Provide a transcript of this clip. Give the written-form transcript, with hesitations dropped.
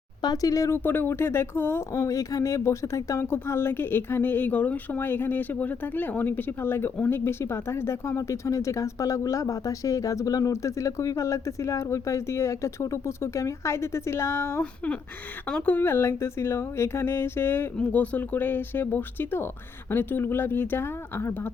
পাঁচিলের উপরে উঠে দেখো, এখানে বসে থাকতে আমার খুব ভালো লাগে। এখানে এই গরমের সময় এখানে এসে বসে থাকলে অনেক বেশি ভালো লাগে, অনেক বেশি বাতাস। দেখো আমার পেছনে যে গাছপালাগুলা, বাতাসে গাছগুলা নড়তেছিল, খুবই ভালো লাগতেছিল। আর ওই পাশ দিয়ে একটা ছোট পুচকুকে আমি হাই দিতেছিলাম, আমার খুবই ভালো লাগতেছিল। এখানে এসে গোসল করে এসে বসছি তো, মানে চুলগুলা ভিজা আর।